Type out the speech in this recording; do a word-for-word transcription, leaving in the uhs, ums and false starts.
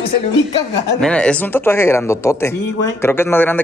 Se le ubica. Miren, es un tatuaje grandotote. Sí, güey. Creo que es más grande.